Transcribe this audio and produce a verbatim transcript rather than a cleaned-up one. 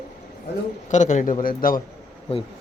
Hello. करा connect, बरं दाबा होईल.